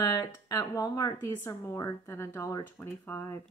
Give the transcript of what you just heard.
But at Walmart, these are more than $1.25.